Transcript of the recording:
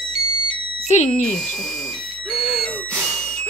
Сильніше.